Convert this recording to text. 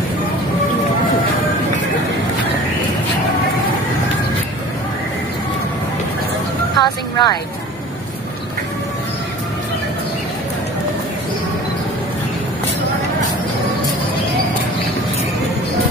Pausing ride.